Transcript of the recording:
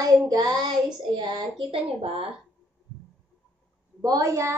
Ayun guys, ayan, kita nyo ba? Boya.